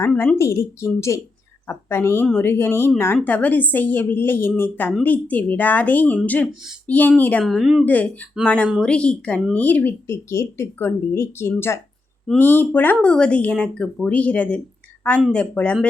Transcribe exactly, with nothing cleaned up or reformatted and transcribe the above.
வந்து இருக்கின்றேன். அப்பனே முருகனே, நான் தவறு செய்யவில்லை, என்னை தண்டித்து விடாதே என்று என்னிடம் வந்து மனமுருகி கண்ணீர் விட்டு கேட்டுக்கொண்டிருக்கின்றாய். நீ புலம்புவது எனக்கு புரிகிறது. அந்த புலம்பல்.